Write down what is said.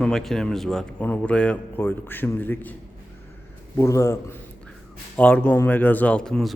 Makinemiz var. Onu buraya koyduk şimdilik. Burada argon ve gazaltımız.